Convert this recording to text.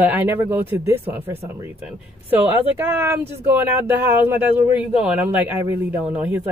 I never go to this one for some reason. So I was like, I'm just going out the house. My dad's like, where are you going? I'm like, I really don't know. He's like,